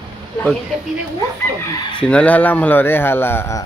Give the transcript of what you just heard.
La gente pide gusto. Si no le jalamos la oreja a la...